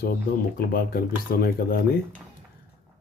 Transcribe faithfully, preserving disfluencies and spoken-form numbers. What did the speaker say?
చూద్దాం, ముక్కలు బాగా కనిపిస్తున్నాయి కదా అని.